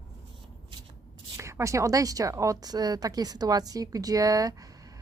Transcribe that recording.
Właśnie odejście od takiej sytuacji, gdzie